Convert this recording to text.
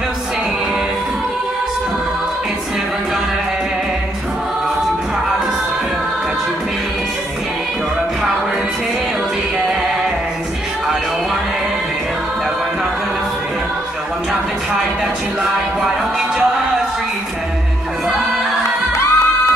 Of saying it's never gonna end. You're too proud to say that you made a mistake. You're a coward till the end. I don't wanna admit that we're not gonna fit. No, I'm not the type that you like. Why don't we just pretend?